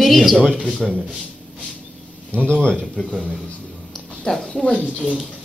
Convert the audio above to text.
Нет, давайте при камере. Ну давайте при камере сделаем. Так, уводите его.